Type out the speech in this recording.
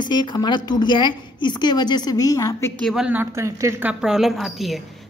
से एक हमारा टूट गया है, इसके वजह से भी यहाँ पे cable not connected का प्रॉब्लम आती है।